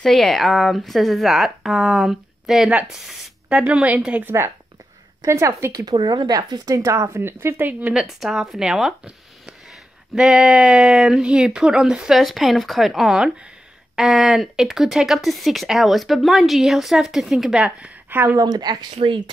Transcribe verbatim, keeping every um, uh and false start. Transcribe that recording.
So yeah, um, so there's that. Um, then that's, that normally takes about, depends how thick you put it on, about fifteen to half an, fifteen minutes to half an hour. Then you put on the first pane of coat on, and it could take up to six hours. But mind you, you also have to think about how long it actually